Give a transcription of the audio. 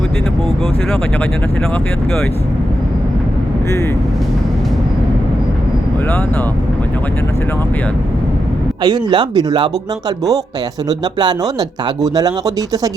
Buti nabugaw sila, kanya-kanya na silang akyat, guys. Eh. Wala na, kanya-kanya na silang akyat. Ayun lang, binulabog ng kalbo. Kaya sunod na plano, nagtago na lang ako dito sa